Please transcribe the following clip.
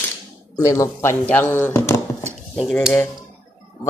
Memang panjang. Dan kita ada.